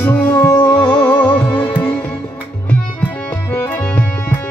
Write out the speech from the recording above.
की।